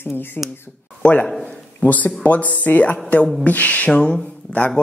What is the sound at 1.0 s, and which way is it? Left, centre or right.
A man's voice, left.